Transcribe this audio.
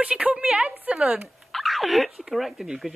She called me excellent. She corrected you because